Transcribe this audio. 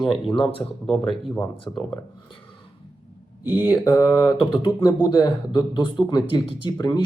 І нам це добре, і вам це добре. І тобто тут не буде доступне тільки ті приміщення.